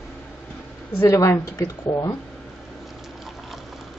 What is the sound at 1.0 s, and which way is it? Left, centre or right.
Speech, left.